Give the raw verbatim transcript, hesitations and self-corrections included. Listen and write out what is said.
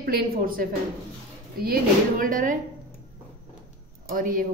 Plane forceps है, ये needle holder है और ये हो।